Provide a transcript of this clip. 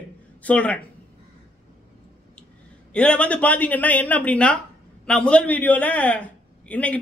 சொல்றேன். இதுல வந்து பாத்தீங்கன்னா என்ன அப்படின்னா, நான் முதல் வீடியோல இன்னைக்கு